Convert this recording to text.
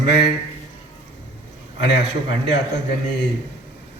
आणि अशोक हांडे आता ज्यांनी.